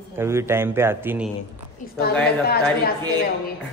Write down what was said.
कभी भी टाइम पे आती नहीं है। तो गाइस अफ्तारी के।